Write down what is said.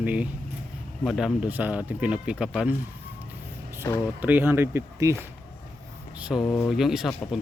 Ni Madam doon sa ating pinagpick-upan. So 350. So yung isa papunta.